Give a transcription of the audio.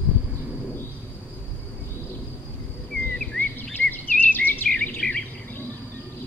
(no speech)